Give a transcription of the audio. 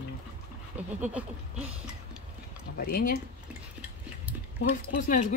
Варенье. Ой, вкусное.